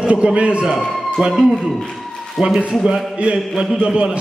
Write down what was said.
Kutokomeza wadudu wa mifugo, ile wadudu ambao.